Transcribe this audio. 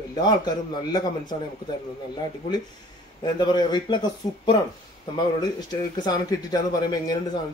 എല്ലാ ആൾക്കാരും നല്ല കമന്റ്സാണ് നമുക്ക് തരുന്നത്. നല്ല അടിപൊളി എന്താ പറയുക, റീപ്ലൈ ഒക്കെ സൂപ്പറാണ്. നമ്മൾ അവരോട് ഇഷ്ട സാധനം കിട്ടിയിട്ടാന്ന് പറയുമ്പോൾ എങ്ങനെയുണ്ട് സാധനം.